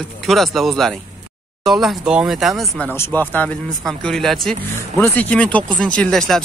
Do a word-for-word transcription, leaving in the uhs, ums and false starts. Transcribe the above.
Ko'rasizlar o'zlaring. Davom etamiz. Mana ushbu avtomobilimizni ham ko'ringlarchi. Bunisi ikki ming to'qqizinchi yilda ishlab.